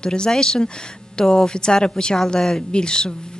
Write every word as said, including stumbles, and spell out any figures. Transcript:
Authorization, то офіцери почали більш.